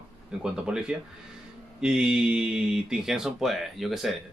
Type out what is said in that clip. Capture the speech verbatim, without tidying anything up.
En cuanto a Polyphia. Y Tim Henson, pues, yo qué sé.